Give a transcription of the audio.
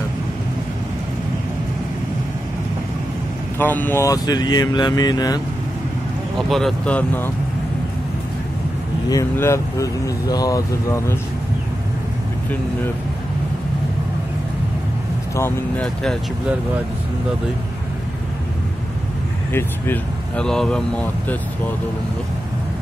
Tam müasir yemləmə ilə, aparatlarla yemlər özümüzdə hazırlanır. Bütün növ vitaminlər, tərkiblər qaydasındadır. Heç bir əlavə maddə istifadə olunmur.